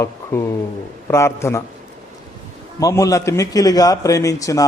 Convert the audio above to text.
ప్రార్థన. మమ్ముల్ని అతి మిక్కిలిగా ప్రేమించిన.